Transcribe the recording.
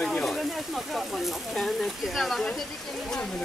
Gisela hetedik.